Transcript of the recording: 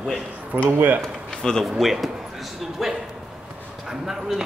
Whip. For the whip. For the whip. This is the whip. I'm not really